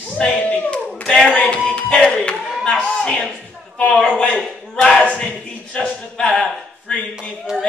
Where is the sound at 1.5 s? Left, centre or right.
Left.